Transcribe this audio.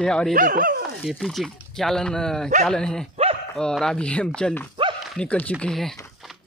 और ये देखो, ये पीछे क्यालन क्यालन है और अभी हम चल निकल चुके हैं।